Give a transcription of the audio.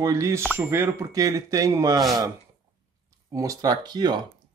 Escolhi esse chuveiro porque ele tem uma... Vou mostrar aqui, ó.